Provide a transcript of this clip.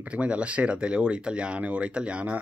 Praticamente alla sera delle ore italiane, ora italiana,